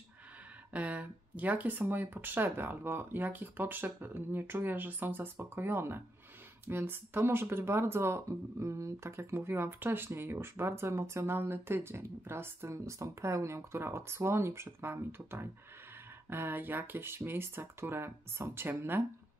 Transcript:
Jakie są moje potrzeby albo jakich potrzeb nie czuję, że są zaspokojone. Więc to może być bardzo, tak jak mówiłam wcześniej już, bardzo emocjonalny tydzień wraz z tą pełnią, która odsłoni przed Wami tutaj jakieś miejsca, które są ciemne.